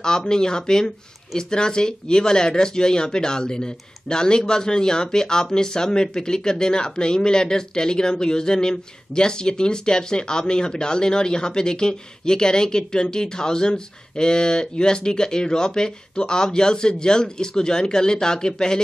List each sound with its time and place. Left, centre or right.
0.0 s speech: left